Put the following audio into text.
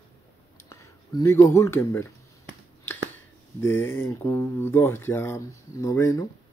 Nico Hülkenberg en Q2 ya noveno.